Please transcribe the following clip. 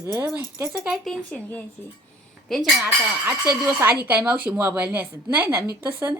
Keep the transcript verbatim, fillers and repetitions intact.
ग बाई, त्याचं काय टेन्शन घ्यायचे त्यांच्या. आता आजच्या दिवस आली काय मावशी मोबाईल नाही असत नाही ना, मी तसं नाही.